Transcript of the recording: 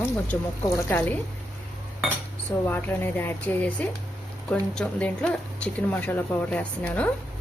కొంచెం ముక్క ఉడకాలి. సో వాటర్ అనేది యాడ్ చేసేసి కొంచెం దీంట్లో చికెన్ మసాలా పౌడర్ వేస్తున్నాను.